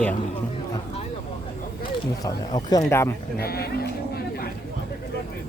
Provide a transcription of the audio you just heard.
ดงอีกนะ นี่เขาเนี่ยเอาเครื่องดำนะครับ